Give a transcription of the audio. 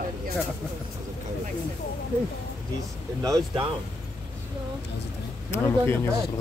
He's nose down.